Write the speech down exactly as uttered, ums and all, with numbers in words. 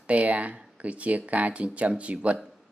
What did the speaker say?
ទះគឺជាការចិញ្ចឹមជីវិត។